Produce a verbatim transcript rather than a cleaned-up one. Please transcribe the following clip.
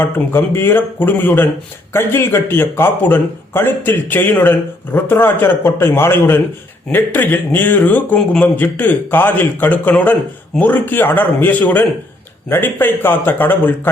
காட்டும் கம்பீர குடுமியுடன், கையில் கட்டிய காப்புடன், கழுத்தில் செயினுடன், ருத்ராட்சர கொட்டை மாலையுடன், நெற்றியில் நீரு குங்குமம் இட்டு, காதில் கடுக்கனுடன், முறுக்கி அடர் மீசையுடன் நடிப்பை காத்த கடவுள்.